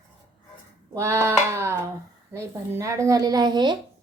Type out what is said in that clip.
वा, लई भन्नाट झालेलं आहे.